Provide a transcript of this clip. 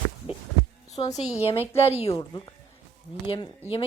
Sonrasında yemekler yiyorduk. Yemek.